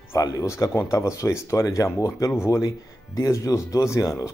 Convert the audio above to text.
Walewska contava sua história de amor pelo vôlei desde os 12 anos,